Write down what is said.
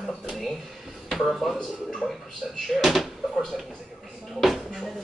Company for a modest 20% share. Of course, that means that you'll keep total control.